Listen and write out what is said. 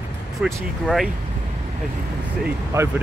Pretty grey, as you can see over